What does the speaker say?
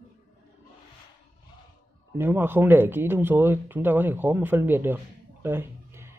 Nếu mà không để kỹ thông số chúng ta có thể khó mà phân biệt được. Đây.